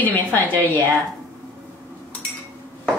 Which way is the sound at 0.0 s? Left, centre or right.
Left.